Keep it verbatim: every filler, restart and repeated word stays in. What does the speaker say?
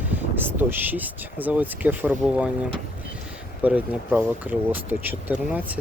сто шість заводське фарбування. Переднє праве крило сто чотирнадцять.